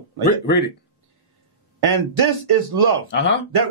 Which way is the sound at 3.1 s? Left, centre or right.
Left.